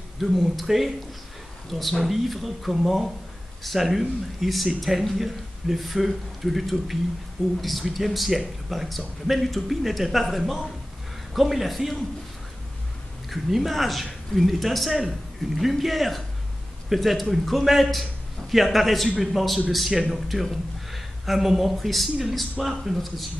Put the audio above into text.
De montrer dans son livre comment s'allument et s'éteignent les feux de l'utopie au XVIIIe siècle, par exemple. Mais l'utopie n'était pas vraiment, comme il affirme, qu'une image, une étincelle, une lumière, peut-être une comète qui apparaît subitement sur le ciel nocturne, à un moment précis de l'histoire de notre civilisation.